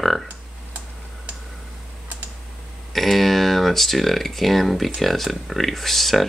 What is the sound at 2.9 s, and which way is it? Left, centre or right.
Speech, centre.